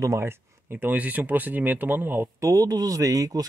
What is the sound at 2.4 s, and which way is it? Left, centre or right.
Speech, right.